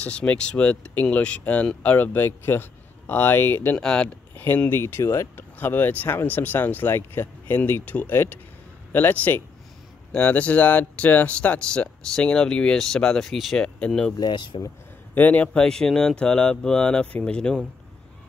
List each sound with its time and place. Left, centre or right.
0.0 s speech: left
2.1 s speech: left
3.7 s speech: centre
4.6 s speech: left
5.3 s speech: left
8.1 s speech: left
10.1 s speech: left; by 13.6 s centre
13.6 s speech: centre
15.1 s speech: left
15.5 s speech: centre